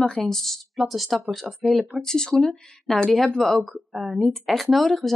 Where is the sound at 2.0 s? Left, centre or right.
Centre.